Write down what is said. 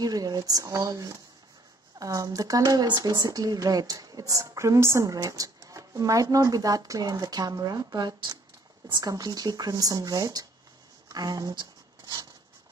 It's all, the color is basically red. It's crimson red. It might not be that clear in the camera, but it's completely crimson red. And